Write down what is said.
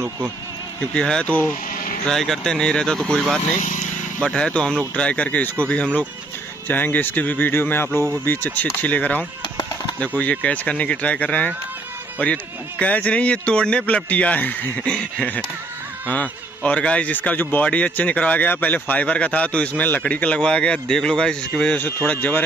लोग को, क्योंकि है तो ट्राई करते, नहीं रहता तो कोई बात नहीं, बट है तो हम लोग ट्राई करके इसको भी हम लोग चाहेंगे, इसकी भी वीडियो में आप लोगों को बीच अच्छी अच्छी लेकर आऊँ। देखो ये कैच करने की ट्राई कर रहे हैं और ये कैच नहीं, ये तोड़ने पर लपटिया है। हाँ, और गाइस इसका जो बॉडी है चेंज करवाया गया, पहले फाइबर का था तो इसमें लकड़ी का लगवाया गया। देख लो गाइस इसकी वजह से थोड़ा जबर।